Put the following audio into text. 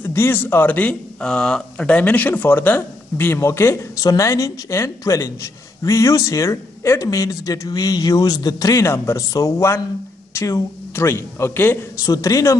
These are the dimension for the beam. Okay, so 9 inch and 12 inch we use here. It means that we use the three numbers, so 1, 2, 3. Okay, so three numbers.